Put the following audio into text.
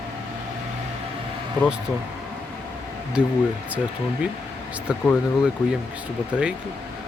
Просто дивує цей автомобіль з такою невеликою ємкістю батарейки.